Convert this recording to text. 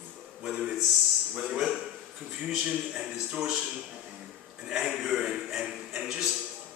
Whether it's confusion and distortion and anger and just.